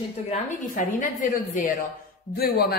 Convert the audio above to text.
100 g di farina 00, 2 uova.